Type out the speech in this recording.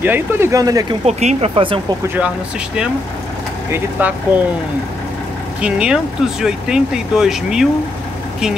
E aí tô ligando ele aqui um pouquinho para fazer um pouco de ar no sistema. Ele tá com 582.500.